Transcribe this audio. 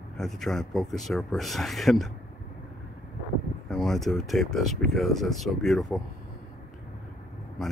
I had to try and focus there for a second. I wanted to tape this because that's so beautiful. My